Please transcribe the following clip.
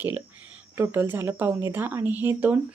केलं. टोटल झालं 9:45. आणि हे दोन.